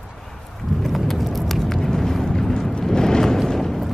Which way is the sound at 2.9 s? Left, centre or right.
Left.